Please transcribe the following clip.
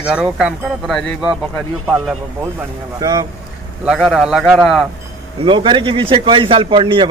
घरो काम करत रह जइबा, बकरियो पाल लेबा, बहुत बढ़िया बा। तब लगा रहा, लगा रहा। नौकरी के पीछे कई साल पढ़नी है।